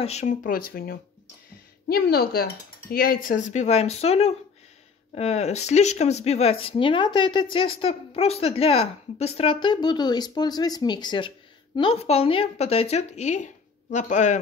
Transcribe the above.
Большому противню. Немного яйца взбиваем солью. Слишком взбивать не надо это тесто. Просто для быстроты буду использовать миксер. Но вполне подойдет и